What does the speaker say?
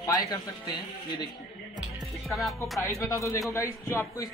Bye कर सकते हैं। ये देखिए, इसका मैं आपको प्राइस बता दूं। देखो गाइस, जो आपको इस